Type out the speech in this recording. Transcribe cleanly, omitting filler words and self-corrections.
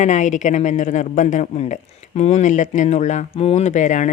ായിരിക്കണമെന്നൊരു നിർബന്ധമുണ്ട്. മൂന്നില്ലത്ത് നിന്നുള്ള 3 പേരാണ്.